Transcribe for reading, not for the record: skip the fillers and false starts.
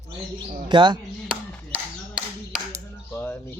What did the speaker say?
কা?